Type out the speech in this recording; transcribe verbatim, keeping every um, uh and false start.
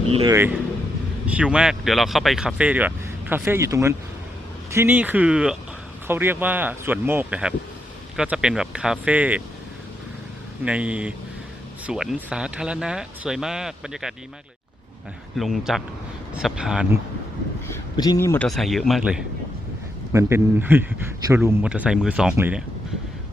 นี่เลย ชิลมาก เดี๋ยวเราเข้าไปคาเฟ่ดีกว่า คาเฟ่อยู่ตรงนั้น ที่นี่คือเขาเรียกว่าสวนโมกนะครับ ก็จะเป็นแบบคาเฟ่ในสวนสาธารณะสวยมาก บรรยากาศดีมากเลยอ่ะลงจากสะพานที่นี่มอเตอร์ไซค์เยอะมากเลย เหมือนเป็น โชว์รูมมอเตอร์ไซค์มือสองเลยเนี่ย